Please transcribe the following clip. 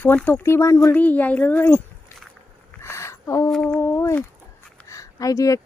ฝนตกที่บ้านวอลลี่ใหญ่เลย โอ้ย ไอเดีย